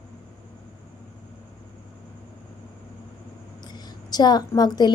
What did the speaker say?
ఛ! మాకు.